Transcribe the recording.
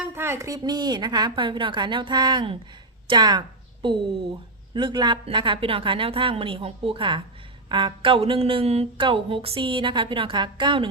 ท้ายคลิปนี้นะคะพ่อแม่พี่น้องคะ แนวทางจากปู่ลึกลับนะคะ พี่น้องคะ แนวทางมื้อนี้ของปู่ค่ะ 911 964 นะคะ พี่น้องคะ